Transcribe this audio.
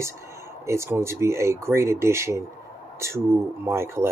It's going to be a great addition to my collection.